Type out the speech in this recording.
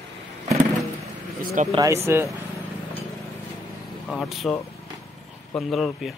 इसका प्राइस 815 रुपया।